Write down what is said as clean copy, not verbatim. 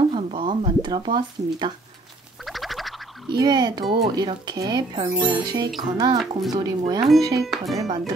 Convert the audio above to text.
한번 만들어 보았습니다. 이외에도 이렇게 별 모양 쉐이커나 곰돌이 모양 쉐이커를 만들어